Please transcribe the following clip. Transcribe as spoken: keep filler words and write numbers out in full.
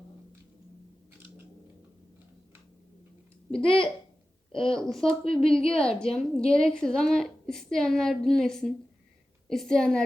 Bir de e, ufak bir bilgi vereceğim. Gereksiz ama isteyenler dinlesin. İsteyenler.